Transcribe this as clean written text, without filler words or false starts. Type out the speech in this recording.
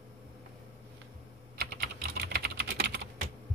(no speech)